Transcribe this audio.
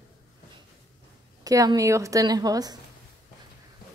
¿Qué amigos tenés vos?